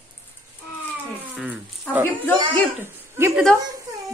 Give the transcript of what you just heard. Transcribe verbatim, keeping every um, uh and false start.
अब गिफ्ट दो, gift gift दो।